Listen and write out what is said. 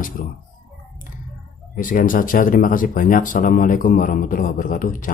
Bro. Oke, sekian saja, terima kasih banyak. Assalamualaikum warahmatullahi wabarakatuh.